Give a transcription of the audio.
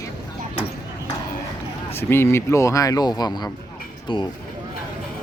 สิมี mid low high low พร้อมครับ ตู้